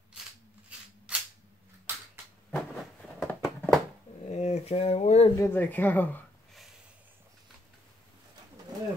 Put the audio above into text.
Okay, where did they go?